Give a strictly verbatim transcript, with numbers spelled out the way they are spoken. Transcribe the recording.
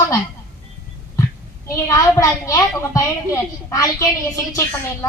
நீங்க கவலைப்படாதீங்க, உங்க பையனுக்கு நாளைக்கே நீங்க சிகிச்சை பண்ணிடலாம்.